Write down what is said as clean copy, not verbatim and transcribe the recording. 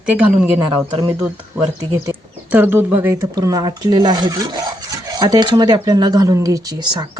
ते घालून घेणार आहोत. तर मी दूध वरती घेते. तर दूध बघा इथं पूर्ण आटलेलं आहे दूध. आता याच्यामध्ये आपल्याला घालून घ्यायची साखर.